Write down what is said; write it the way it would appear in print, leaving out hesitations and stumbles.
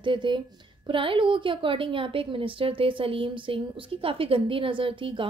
थे। पुराने लोगों के अकॉर्डिंग यहाँ पे एक मिनिस्टर थे सलीम सिंह, उसकी काफ़ी गंदी नज़र थी। गाँव।